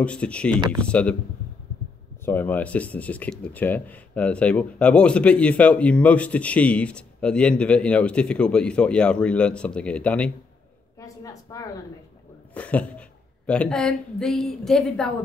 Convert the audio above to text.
Most achieved? So the sorry, my assistant's just kicked the chair, the table. What was the bit you felt you most achieved at the end of it? You know, it was difficult, but you thought, yeah, I've really learnt something here. Danny? Getting that spiral animation to work. Ben? The David Bauer.